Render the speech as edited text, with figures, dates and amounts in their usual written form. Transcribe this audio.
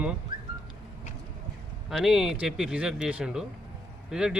అని చెప్పి రిజెక్ట్ చేసిండు. రిజెక్ట్.